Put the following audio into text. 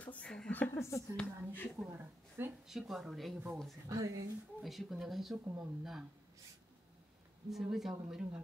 서린아, 아니 씻고 와라. 네? 씻고 와라. 우리 애기 보고 있어. 아, 네. 씻고 내가 해줄 거 뭐 없나? 설거지하고 뭐 이런 거.